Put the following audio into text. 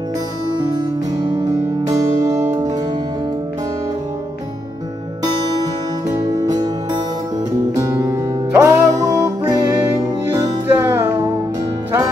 Time will bring you down.